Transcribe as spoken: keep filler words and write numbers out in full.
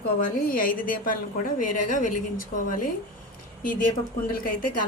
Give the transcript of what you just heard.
కోవాలి. ఈ ఐదు దీపాలను కూడా వేరేగా వెలిగించుకోవాలి. ఈ దీపపు కుందులకైతే.